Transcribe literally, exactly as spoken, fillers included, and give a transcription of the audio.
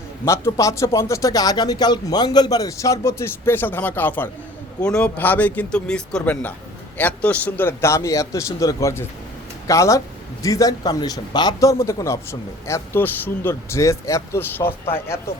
মাত্র পাঁচশো পঞ্চাশ টাকা। আগামীকাল মঙ্গলবারের সর্বোচ্চ স্পেশাল ধামাকা অফার, কোনোভাবেই কিন্তু মিস করবেন না। এত সুন্দর দামি, এত সুন্দর gorgeous colour, design, combination বাদ দেওয়ার মধ্যে কোনো অপশন নেই। এত সুন্দর ড্রেস, এত সস্তা, এত।